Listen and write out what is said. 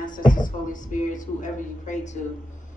Ancestors, Holy Spirits, whoever you pray to.